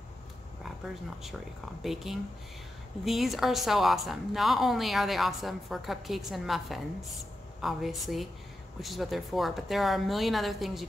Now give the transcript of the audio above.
Wrappers, I'm not sure what you call them, baking. These are so awesome. Not only are they awesome for cupcakes and muffins, obviously, which is what they're for, but there are a million other things you